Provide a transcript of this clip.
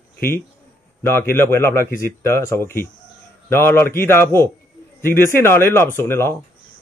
2 ဒီးက့ၤလၢပှဲၤလီၣ်ဖျါ 21 အဆၢဖိ 2, ဒီးလီၤတကံတၢ်အိၣ်ဖှိၣ် ယကဒုးဆ့ၣ်နီၤလၢလီၢ်ပစိာ်န့ၣ်လီၤ.